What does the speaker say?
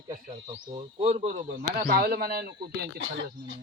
सारखा core core बरोबर म्हणा बावलं म्हणा नको तू यांचे खाल्लंच म्हणून.